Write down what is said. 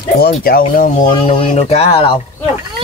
Ủa ông Châu nó mua nuôi cá ở đâu?